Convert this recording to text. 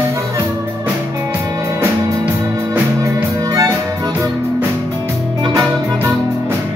(no speech)